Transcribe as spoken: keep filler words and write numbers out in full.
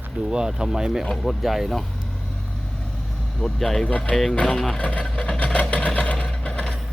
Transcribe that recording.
ดูว่าทำไมไม่ออกรถใหญ่เนาะ รถใหญ่ก็แพงน้องนะ